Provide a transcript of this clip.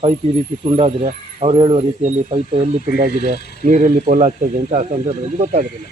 Pipe ಈ ರೀತಿ ತುಂಡಾದರೆ ಅವ್ರು ಹೇಳುವ ರೀತಿಯಲ್ಲಿ ಪೈಪ್ ಎಲ್ಲಿ ತುಂಡಾಗಿದೆ, ನೀರೆಲ್ಲಿ ಪೋಲಾಗ್ತದೆ ಅಂತ ಆ ಸಂದರ್ಭದಲ್ಲಿ ಗೊತ್ತಾಗೋದಿಲ್ಲ.